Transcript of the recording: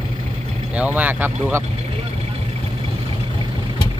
เดี๋ยวมากครับดูครับ